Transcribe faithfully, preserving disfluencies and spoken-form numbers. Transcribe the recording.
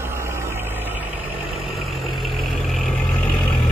(no speech)